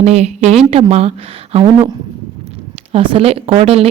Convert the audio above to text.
ఏంటమ్మా? అవును, అసలే కోడల్ని.